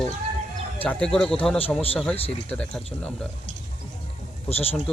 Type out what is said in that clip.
যাতে করে কোথাও না সমস্যা হয় সেই দিকটা দেখার জন্য আমরা প্রশাসনকে।